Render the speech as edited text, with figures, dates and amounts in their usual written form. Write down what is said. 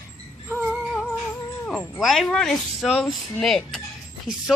Oh, Wyvron is so slick. He's so